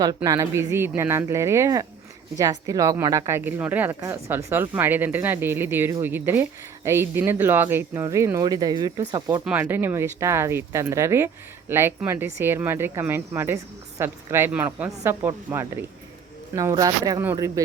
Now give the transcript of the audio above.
ಸ್ವಲ್ಪ ನಾನು ಬ್ಯುಸಿ ಇದ್ನ ಅಂದ್ಲೇ ರೀ, ಜಾಸ್ತಿ ಲಾಗ್ ಮಾಡೋಕ್ಕಾಗಿಲ್ಲ ನೋಡಿರಿ. ಅದಕ್ಕೆ ಸ್ವಲ್ಪ ಸ್ವಲ್ಪ ಮಾಡಿದೇನೆ ರೀ. ನಾ ಡೈಲಿ ದೇವ್ರಿಗೆ ಹೋಗಿದ್ರಿ. 5 ದಿನದ ಲಾಗ್ ಐತೆ ನೋಡಿರಿ. ನೋಡಿ ದಯವಿಟ್ಟು ಸಪೋರ್ಟ್ ಮಾಡಿರಿ. ನಿಮಗೆ ಇಷ್ಟ ಆದಿತ್ತಂದ್ರೆ ರೀ ಲೈಕ್ ಮಾಡಿರಿ, ಶೇರ್ ಮಾಡಿರಿ, ಕಮೆಂಟ್ ಮಾಡಿರಿ, ಸಬ್ಸ್ಕ್ರೈಬ್ ಮಾಡ್ಕೊಂಡು ಸಪೋರ್ಟ್ ಮಾಡಿರಿ. ನವರಾತ್ರಿಯಾಗ ನೋಡಿರಿ.